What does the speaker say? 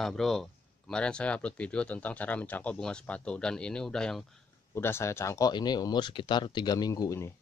Nah bro, kemarin saya upload video tentang cara mencangkok bunga sepatu, dan ini udah saya cangkok, ini umur sekitar 3 minggu ini.